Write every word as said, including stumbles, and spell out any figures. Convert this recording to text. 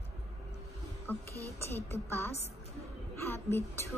Okay, take the bus. Habit two.